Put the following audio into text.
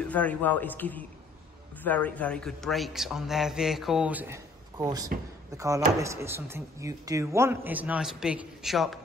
Very well is give you very, very good brakes on their vehicles. Of course, the car like this is something you do want. It's nice, big, sharp.